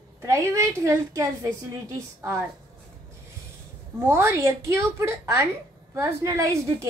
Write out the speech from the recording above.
Private healthcare facilities are more equipped and personalized.